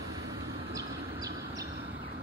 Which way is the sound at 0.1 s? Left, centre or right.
Right.